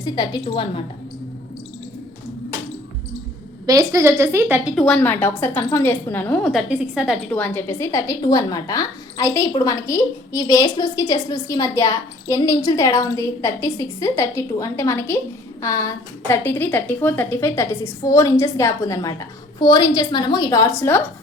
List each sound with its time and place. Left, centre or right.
0.0 s a woman's voice: left
3.7 s speech: centre
4.7 s a woman's voice: centre